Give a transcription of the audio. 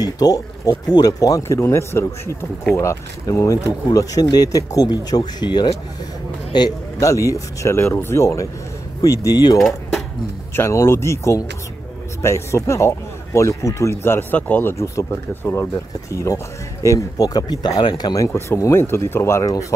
Uscito, oppure può anche non essere uscito ancora, nel momento in cui lo accendete comincia a uscire e da lì c'è l'erosione. Quindi io, cioè, non lo dico spesso, però voglio puntualizzare sta cosa giusto perché sono al mercatino e può capitare anche a me in questo momento di trovare, non so,